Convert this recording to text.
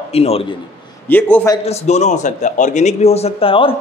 Inorganic. ये cofactors दोनों हो सकता है, ऑर्गेनिक भी हो सकता है और